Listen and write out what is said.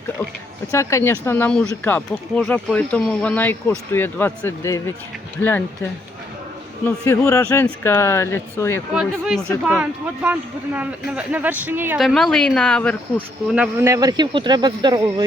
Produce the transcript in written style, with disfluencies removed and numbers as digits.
Оця, звісно, на мужика похожа, поэтому вона і коштує 29. Гляньте. Ну, фігура женська, лицо О, якогось мужика. дивися, Бант. От бант буде на вершині. Та й малий на верхушку. На верхівку треба здоровий.